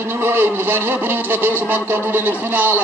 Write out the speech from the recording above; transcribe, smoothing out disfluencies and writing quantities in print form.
Nummer 1. We zijn heel benieuwd wat deze man kan doen in de finale.